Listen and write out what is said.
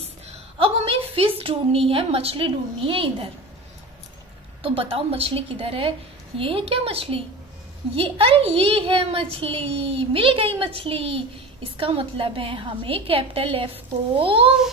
अब हमें फिश ढूंढनी है, मछली ढूंढनी है इधर। तो बताओ मछली किधर है? ये है क्या मछली? ये, अरे ये है मछली, मिल गई मछली। इसका मतलब है हमें कैपिटल एफ को।